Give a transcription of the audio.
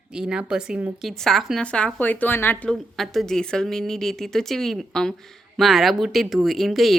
એના પછી મૂકી સાફ ના સાફ હોય તો. અને આટલું આ તો જેસલમેરની રેતી તો ચેવી આમ મારા બૂટે ધોઈ એમ કે.